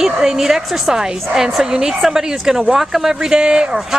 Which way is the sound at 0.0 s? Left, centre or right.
Centre.